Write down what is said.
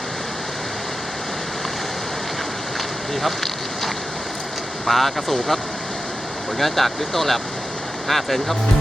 นี่ครับ ปลากระสูบครับ ผลงานจากดิสโตแลบ5 เซนครับ